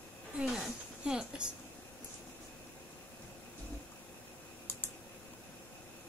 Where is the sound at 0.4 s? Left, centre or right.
Centre.